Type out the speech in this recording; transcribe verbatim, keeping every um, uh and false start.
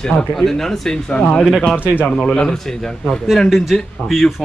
Okay. അത് തന്നെയാണ് same സാധനം. ആ, ഇതിന്റെ കളർ ചേഞ്ച് ആണെന്നുള്ളൂ. കളർ ചേഞ്ച് ആണ്. ഇത് രണ്ട് inch P U.